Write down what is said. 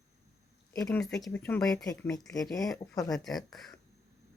Elimizdeki bütün bayat ekmekleri ufaladık.